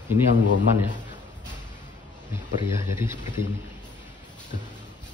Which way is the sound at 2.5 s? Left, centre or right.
Centre.